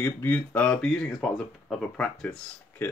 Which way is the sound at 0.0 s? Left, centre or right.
Left.